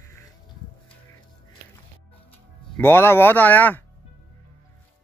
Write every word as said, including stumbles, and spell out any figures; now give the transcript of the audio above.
बहुत आ बहुत आया।